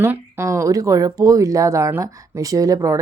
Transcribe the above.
ഒരു കുഴപ്പവും ഇല്ലാതാണ് മീഷോയിലെ പ്രോഡക്റ്റ്.